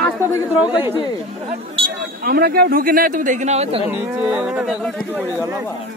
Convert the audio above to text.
রাস্তা থেকে থ্রো করছে, আমরা কেউ ঢুকি নাই, তুমি দেখি না হয়তো। নিচে ওটা তো এখন ছুটি পড়ে গেল আবার।